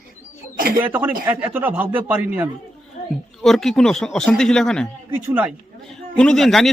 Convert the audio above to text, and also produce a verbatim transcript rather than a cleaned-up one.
কিন্তু এতক্ষণ এতটা ভাবতে পারিনি আমি। ওর কি কোনো অশ- অশান্তি ছিল এখানে? কিছু নাই। কোনোদিন জানিয়ে।